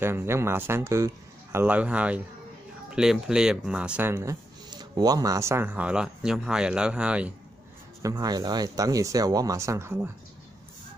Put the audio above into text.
ចឹង 马上 គឺឥឡូវហើយភ្លាមភ្លាម 马上 ណា。我马上好了 ខ្ញុំហើយឥឡូវហើយខ្ញុំហើយឥឡូវហើយ。等一下我马上好了。